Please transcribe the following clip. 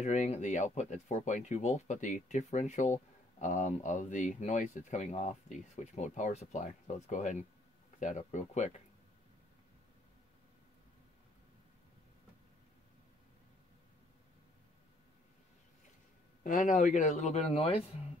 Measuring the output, that's 4.2 volts, but the differential of the noise that's coming off the switch mode power supply. So let's go ahead and hook that up real quick. And now we get a little bit of noise.